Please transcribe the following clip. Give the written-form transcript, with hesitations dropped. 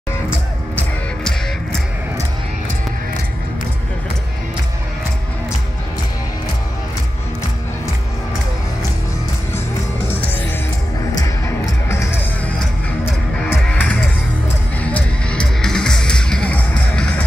(no speech)